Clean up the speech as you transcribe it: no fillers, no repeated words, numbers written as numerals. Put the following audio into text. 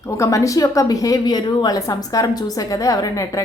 ఒక మనిషి యొక్క బిహేవియరు, వాళ్ళ సంస్కారం చూసే కదా ఎవరైనా అట్రాక్ట్.